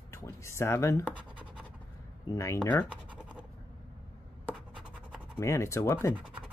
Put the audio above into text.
27, Niner. Man, it's a weapon.